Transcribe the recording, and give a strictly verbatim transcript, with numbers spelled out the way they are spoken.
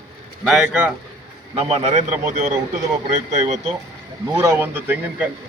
ನಾಯಕ ನಮ್ಮ ನರೇಂದ್ರ ಮೋದಿ ಅವರ ಹುಟ್ಟುಹಬ್ಬ ಪ್ರಯುಕ್ತ ಇವತ್ತು ನೂರ ಒಂದು ತೆಂಗಿನಕಾಯಿ.